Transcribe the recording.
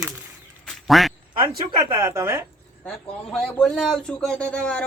અને શું કરતા હતા તમે? તારે કોમ હોય બોલ ને, શું કરતા હતા?